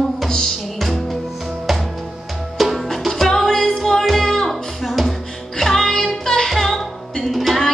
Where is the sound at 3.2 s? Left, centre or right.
Centre.